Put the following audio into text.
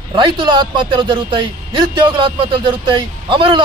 రైతుల ఆత్మహత్యలు జరుగుతాయి, నిరుద్యోగుల ఆత్మహత్యలు జరుగుతాయి, అమరుల.